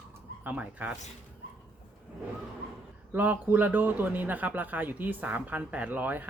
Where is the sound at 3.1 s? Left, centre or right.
Right.